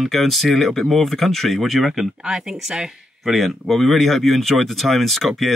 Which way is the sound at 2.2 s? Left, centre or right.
Centre.